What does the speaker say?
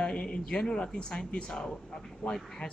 In general, I think scientists are quite